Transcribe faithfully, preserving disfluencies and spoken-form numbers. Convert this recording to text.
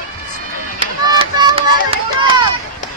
Come on, Bella, let's go!